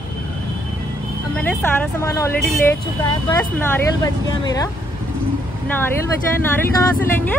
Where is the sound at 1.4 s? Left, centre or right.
Centre.